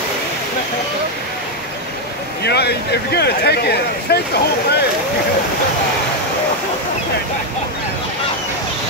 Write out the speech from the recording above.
You know, if you're gonna take it, take the whole thing.